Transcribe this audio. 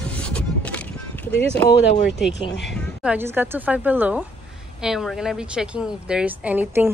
So this is all that we're taking. So I just got to Five Below and we're going to be checking if there is anything.